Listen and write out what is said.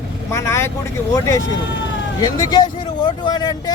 మా నాయకుడికి ఓటేసిరు. ఎందుకేసిరు ఓటు అని అంటే?